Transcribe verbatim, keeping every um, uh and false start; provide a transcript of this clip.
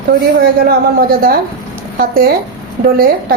তৈরি হয়ে গেল আমার মজাদার হাতে ডলে।